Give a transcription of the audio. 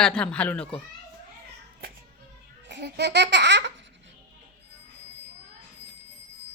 थांब, हलू नको.